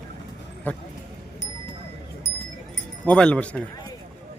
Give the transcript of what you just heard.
Mobile number सांगा.